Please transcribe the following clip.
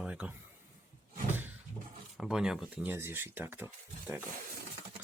Małego. Albo nie, bo ty nie zjesz i tak to tego.